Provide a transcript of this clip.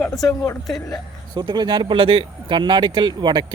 പടച്ചോൻ കൊടുത്തില്ല. സുഹൃത്തുക്കളെ, ഞാനിപ്പോൾ ഉള്ളത് കണ്ണാടിക്കൽ വടക്കേ.